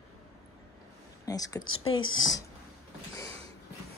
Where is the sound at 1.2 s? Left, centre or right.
Centre.